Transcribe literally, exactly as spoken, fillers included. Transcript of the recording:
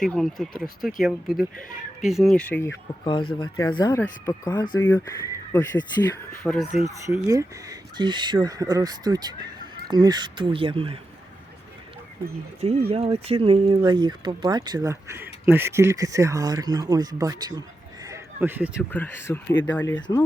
Вам тут ростуть, я буду пізніше їх показувати. А зараз показую ось оці форзиції, ті, що ростуть між туями. От, і я оцінила їх, побачила, наскільки це гарно. Ось бачимо ось оцю красу. І далі знову.